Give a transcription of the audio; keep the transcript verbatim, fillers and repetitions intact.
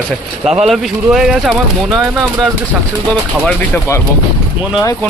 লাফালাফি শুরু হয়ে গেছে। আমার মনে হয় না আমরা আজকে সাকসেসভাবে খাবার দিতে পারবো, মনে হয়। কোনো।